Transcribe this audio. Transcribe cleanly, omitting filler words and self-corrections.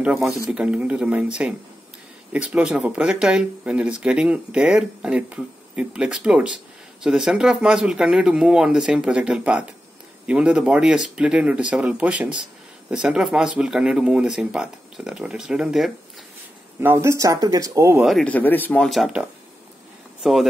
Of mass will be continuing to remain same. Explosion of a projectile, when it is getting there and it explodes. So the center of mass will continue to move on the same projectile path. Even though the body has split into several portions, the center of mass will continue to move in the same path. So that's what it's written there. Now this chapter gets over. It is a very small chapter. So the